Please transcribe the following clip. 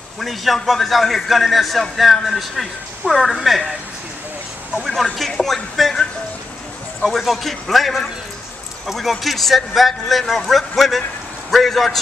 When these young brothers out here gunning themselves down in the streets, where are the men? Are we going to keep pointing fingers? Are we going to keep blaming them? Are we going to keep sitting back and letting our women raise our children?